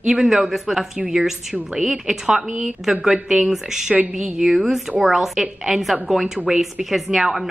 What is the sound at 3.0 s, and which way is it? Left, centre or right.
Speech, centre.